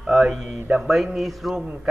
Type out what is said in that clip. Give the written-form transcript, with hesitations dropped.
ហើយដើម្បីងាយស្រួលក្នុង